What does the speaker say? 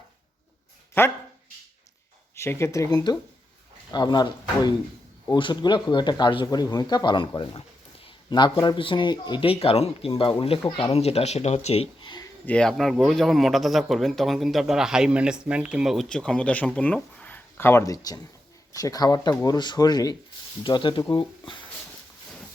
হাট, সেক্ষেত্রে কিন্তু আপনার ওই ঔষধগুলো খুব একটা কার্যকরী ভূমিকা পালন করে না। না করার পিছনে এটাই কারণ কিংবা উল্লেখ্য কারণ যেটা, সেটা হচ্ছেই যে আপনার গরু যখন মোটা তাজা করবেন তখন কিন্তু আপনারা হাই ম্যানেজমেন্ট কিংবা উচ্চ ক্ষমতা সম্পন্ন খাবার দিচ্ছেন। সে খাবারটা গরুর শরীরে যতটুকু